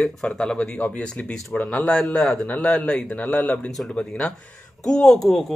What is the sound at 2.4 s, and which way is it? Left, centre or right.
Speech, left.